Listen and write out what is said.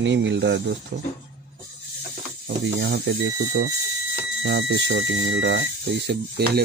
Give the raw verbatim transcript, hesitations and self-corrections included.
नहीं मिल रहा है दोस्तों। अभी यहाँ पे देखूँ तो यहाँ पे शॉर्टिंग मिल रहा है, तो इसे पहले।